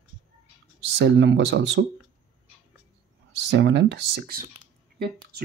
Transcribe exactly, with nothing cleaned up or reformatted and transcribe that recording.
cell numbers also seven and six. Okay, so.